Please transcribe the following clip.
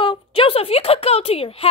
Joseph, you could go to your house.